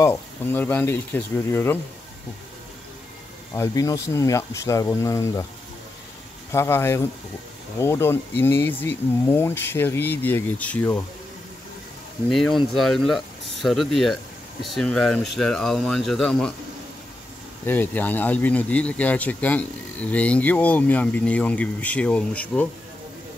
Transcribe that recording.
Wow, bunları ben de ilk kez görüyorum. Albinosunu mu yapmışlar bunların da? Parherodon inesi Mon Chéri diye geçiyor. Neon Salmler sarı diye isim vermişler Almanca'da ama evet, yani albino değil, gerçekten rengi olmayan bir neon gibi bir şey olmuş bu.